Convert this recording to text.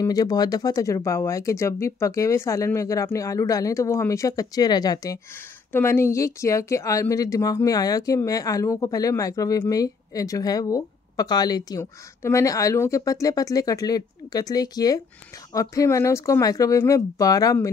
मुझे बहुत दफ़ा तजुर्बा हुआ है कि जब भी पके हुए सालन में अगर आपने आलू डालें तो वो हमेशा कच्चे रह जाते हैं। तो मैंने ये किया कि मेरे दिमाग में आया कि मैं आलूओं को पहले माइक्रोवेव में जो है वो पका लेती हूँ। तो मैंने आलूओं के पतले पतले कतले किए और फिर मैंने उसको माइक्रोवेव में 12 मिनट।